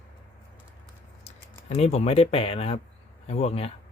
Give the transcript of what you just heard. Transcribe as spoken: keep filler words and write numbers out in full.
อันนี้ผมไม่ได้แปะนะครับไอ้พวกเนี้ย